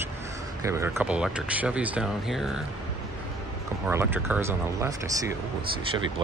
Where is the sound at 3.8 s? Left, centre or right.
Centre.